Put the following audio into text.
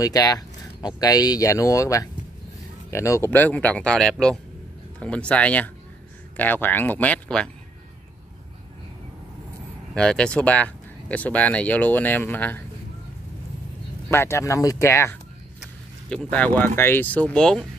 10k, một cây già nua các bạn. Già nua cục đế cũng tròn to đẹp luôn. Thân bonsai nha. Cao khoảng 1 mét các bạn. Rồi cây số 3. Cây số 3 này giao lưu anh em 350k. Chúng ta qua cây số 4.